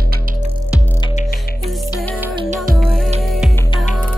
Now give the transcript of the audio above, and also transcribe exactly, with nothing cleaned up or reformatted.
Is there another way out?